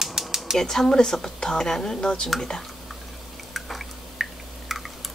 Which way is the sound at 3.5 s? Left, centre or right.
Centre.